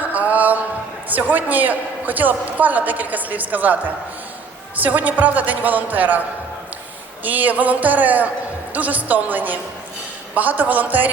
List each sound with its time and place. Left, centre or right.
0.1 s a sound: right
1.1 s a man's voice: right
7.3 s a man's voice: right